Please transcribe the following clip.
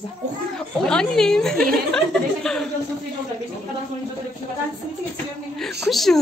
Oy annem. 5 dakika çalışma süreci olacak. 5 dakikadan sonra hidroterapi. Ben simiti getiriyorum. Kuşum.